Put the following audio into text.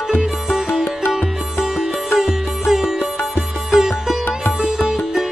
(no speech)